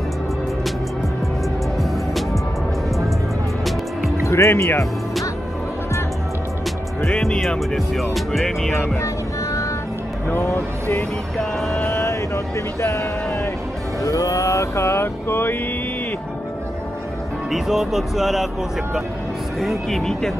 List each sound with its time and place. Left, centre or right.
4.3 s speech: left
7.2 s speech: centre
9.0 s music: left
10.4 s speech: left
11.3 s music: centre
11.8 s vehicle: left
14.0 s vehicle: left
17.5 s speech: centre
19.6 s speech: centre